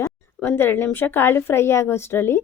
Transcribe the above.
ಒಂದೆರಡು ನಿಮಿಷ ಕಾಳು ಫ್ರೈ ಆಗೋಷ್ಟರಲ್ಲಿ.